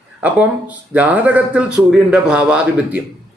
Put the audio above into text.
അപ്പം ജാതകത്തിൽ സൂര്യന്റെ ഭാവാധിപത്യം.